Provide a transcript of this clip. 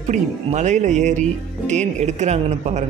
எப்படி மலையில் ஏறி தேன் எடுக்கிறாங்கன்னு பாருங்கள்.